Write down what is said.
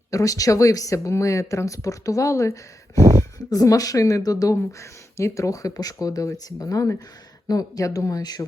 Розчавився, бо ми транспортували з машини додому і трохи пошкодили ці банани. Ну, я думаю, що